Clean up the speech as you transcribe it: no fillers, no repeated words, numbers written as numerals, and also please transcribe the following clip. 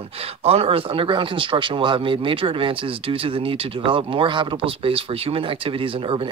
On Earth, underground construction will have made major advances due to the need to develop more habitable space for human activities in urban